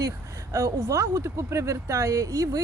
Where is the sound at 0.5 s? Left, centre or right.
Right.